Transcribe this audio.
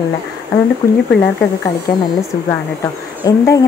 അതുകൊണ്ട് കുഞ്ഞു പിള്ളേർക്കൊക്കെ കളിക്കാൻ നല്ല സുഖമാണ് കേട്ടോ. എന്താ ഇങ്ങനെ.